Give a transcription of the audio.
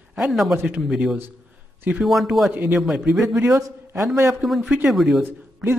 and number system videos. So if you want to watch any of my previous videos and my upcoming future videos, please